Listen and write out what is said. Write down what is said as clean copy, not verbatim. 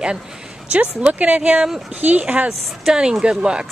And just looking at him, he has stunning good looks.